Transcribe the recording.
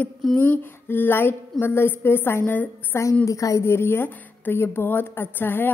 कितनी लाइट मतलब इस पे साइन दिखाई दे रही है, तो ये बहुत अच्छा है।